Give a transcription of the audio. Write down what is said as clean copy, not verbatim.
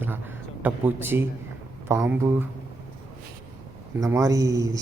அட்டைப்பூச்சி, பாம்பு, இந்த மாதிரி.